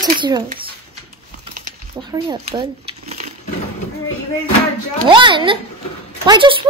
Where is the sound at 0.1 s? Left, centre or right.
Centre.